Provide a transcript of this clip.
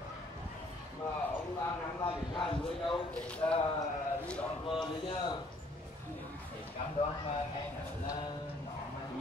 Mà ông làm năm là đến 20 đâu để đi đón vợ đấy chứ. Thì cam đoan mà thầy nói là nó mà.